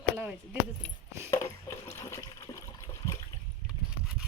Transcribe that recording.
लावायचं दे दुसरं.